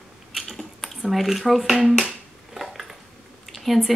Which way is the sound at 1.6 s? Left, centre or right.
Centre.